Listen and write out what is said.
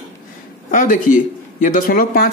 अब देखिए ये 0.5।